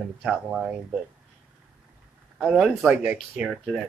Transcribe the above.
The top line, but I don't know, I just like that character, that.